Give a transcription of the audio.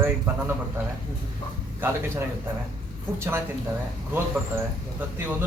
Banana ಬರ್ತವೆ, ಕಾಲಕ್ಕೆ ಚೆನ್ನಾಗಿರ್ತವೆ, ಫುಡ್ ಚೆನ್ನಾಗಿ ತಿಂತವೆ, ಗ್ರೋತ್ ಬರ್ತವೆ, ಪ್ರತಿಯೊಂದು.